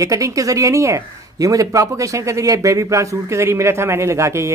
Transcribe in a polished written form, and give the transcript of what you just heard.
ये कटिंग के जरिए नहीं है, ये मुझे प्रोपोगेशन के जरिए baby plant suit के जरिए मिला था। मैंने लगा के ये।